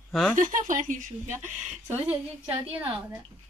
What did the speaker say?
啊？玩你鼠标，从小就教电脑的。